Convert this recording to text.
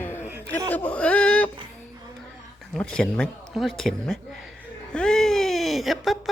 อึ๊บอึ๊บอึ๊บ นั่งรถเข็นไหมนั่งรถเข็นไหม เฮ้ยเอ๊บปั๊บ